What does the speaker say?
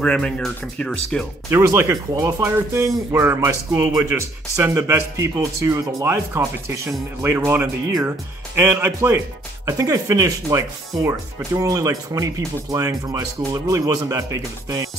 Programming or computer skill. There was like a qualifier thing where my school would just send the best people to the live competition later on in the year, and I played. I think I finished like fourth, but there were only like 20 people playing from my school. It really wasn't that big of a thing.